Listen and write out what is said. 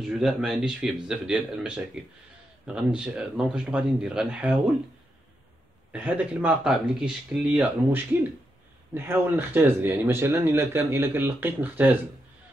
الجداء ما عنديش فيه بزاف ديال المشاكل. Donc شنو غادي ندير؟ غنحاول هذاك المقام اللي كيشكل ليا المشكل نحاول نختزل، يعني مثلا الا كان لقيت نختزل.